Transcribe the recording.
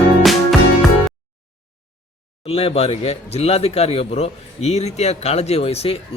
ಮೊದಲನೇ ಬಾರಿಗೆ ಜಿಲ್ಲಾಧಿಕಾರಿಯೊಬ್ಬರು ಈ ರೀತಿಯ ಕಾಳಜಿ ವಹಿಸಿ.